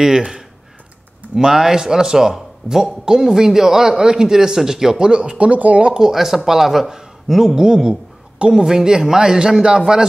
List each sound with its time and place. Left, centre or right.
0.0 s a man's voice: centre
4.9 s speech: right
5.5 s speech: right
6.1 s a man's voice: centre
7.5 s a man's voice: right